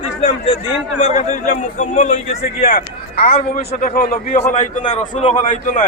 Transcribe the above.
ইসলাম যে দিন তোমার কাছে ইসলাম মুকম্মল হয়ে গেছে গিয়া, আর ভবিষ্যতে এখন নবী হল আইতো না, রসুল হল আইতো না।